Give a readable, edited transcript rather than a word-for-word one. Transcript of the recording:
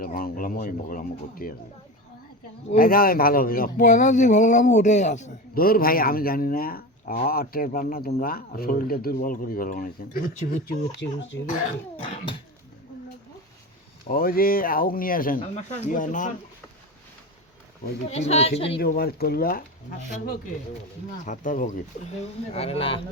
ভগলাম ওই ভগলাম করতে আছে। এই যাও, ভালো হবে যাও। পয়লা যে ভাবলাম ওটাই আছে। ধর ভাই, আমি জানি না, আর টের পান না তোমরা, শরীরটা দুর্বল করে ফেলো অনেকদিন। বুঝছি বুঝছি বুঝছি বুঝছি বুঝছি। ওই যে আউক নিয়ে আসেন, কি ওর নাম, ওই যে কি সেদিন যে ওভার করলা সাতটার ভোগে। আরে না।